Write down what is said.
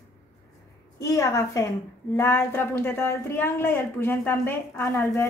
I agafem l'altra punteta del triangle i el pugem també en el.